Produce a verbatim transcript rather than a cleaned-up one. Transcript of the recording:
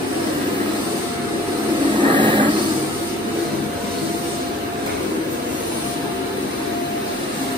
(no speech)